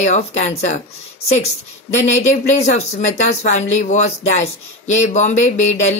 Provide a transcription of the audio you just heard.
Of cancer. Sixth, the native place of Smita's family was dash. A. Bombay, B. Delhi.